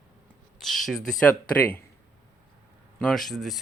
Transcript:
63. 0,63.